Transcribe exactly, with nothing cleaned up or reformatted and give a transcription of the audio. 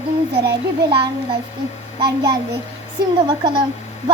Gördüğünüz üzere bir belanın da üstünden geldik. Şimdi bakalım.